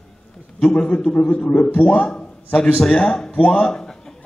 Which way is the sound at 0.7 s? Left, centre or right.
Left.